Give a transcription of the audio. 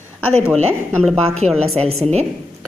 അതേപോലെ നമ്മൾ ബാക്കിയുള്ള സെൽസിന്റെ.